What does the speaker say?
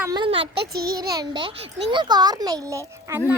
നമ്മൾ നട്ട ചീരയുണ്ട്, നിങ്ങൾക്ക് ഓർമ്മയില്ലേ? അന്ന്?